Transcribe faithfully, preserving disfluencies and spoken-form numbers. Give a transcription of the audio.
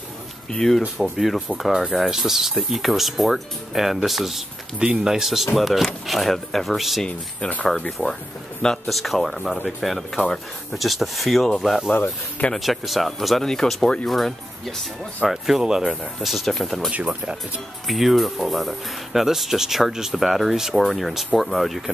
Beautiful, beautiful car, guys. This is the EcoSport, and this is the nicest leather I have ever seen in a car before. Not this color. I'm not a big fan of the color, but just the feel of that leather. Kenna, check this out. Was that an EcoSport you were in? Yes, it was. All right, feel the leather in there. This is different than what you looked at. It's beautiful leather. Now this just charges the batteries, or when you're in sport mode, you can